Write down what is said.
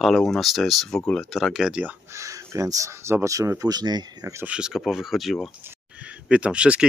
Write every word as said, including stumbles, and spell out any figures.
Ale u nas to jest w ogóle tragedia. Więc zobaczymy później, jak to wszystko powychodziło. Witam wszystkich.